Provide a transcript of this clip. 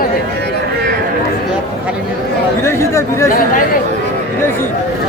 বিদেশিতে বিদেশি বিদেশি।